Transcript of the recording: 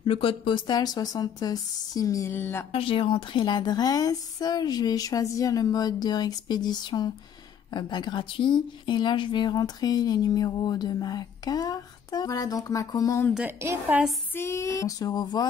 Le code postal 66 000. J'ai rentré l'adresse, je vais choisir le mode de réexpédition gratuit. Et là, je vais rentrer les numéros de ma carte. Voilà, donc ma commande est passée. On se revoit.